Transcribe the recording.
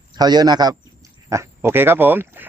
ข้าวเยอะนะครับ อ่ะโอเคครับผม